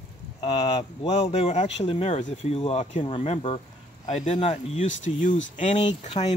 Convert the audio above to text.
Well, they were actually mirrors, if you can remember. I did not used to use any kind